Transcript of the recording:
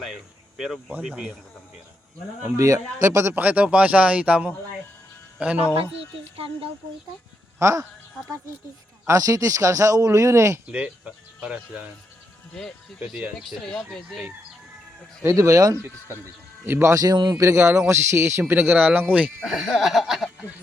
Eh. Pero Wala. bibigyan ko ng pera. Ang biya. Tay, pati pakita mo pa sa hita mo. Ano? Papa-CT scan daw po ito. Ha? Papa-CT scan. Ang CT scan sa ulo yun eh. Hindi, parehas lang. Hindi. Pwede yan. X-ray yan, pwede. Pwede ba yun? CT scan din. Iba kasi yung pinag-aralan ko kasi CS yung pinag-aralan ko eh.